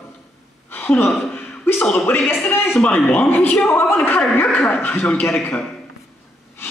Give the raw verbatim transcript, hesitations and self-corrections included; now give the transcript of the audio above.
Hold up. We sold a Woody yesterday? Somebody won? Yo, I want to cut of your cut. I don't get a cut.